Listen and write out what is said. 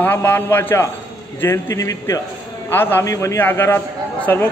महामानवाच्या जयंतीनिमित्त आज आम्ही वणी आगारात सर्व.